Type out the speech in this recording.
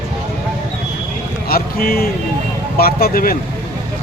আর কি বার্তা দেবেন?